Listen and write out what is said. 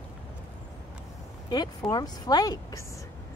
It forms flakes.